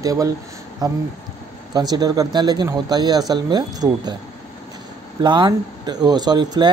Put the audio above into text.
हम कंसिडर करते हैं, लेकिन होता ये असल में फ्रूट है। Flat.